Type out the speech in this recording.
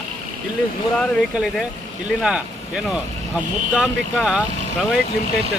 ಇಲ್ಲಿ ನೂರಾರು ವೆಹಿಕಲ್ ಇದೆ. ಇಲ್ಲಿನ ಏನು ಮುದ್ದಾಂಬಿಕಾ ಪ್ರೈವೇಟ್ ಲಿಮಿಟೆಡ್.